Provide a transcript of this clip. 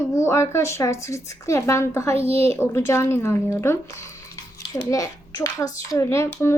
Bu arkadaşlar tırtıklı ya, ben daha iyi olacağına inanıyorum. Şöyle çok az şöyle bunu.